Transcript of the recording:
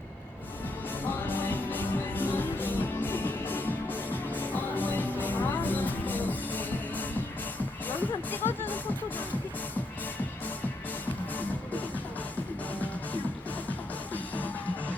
여기선 찍어주는 포토존.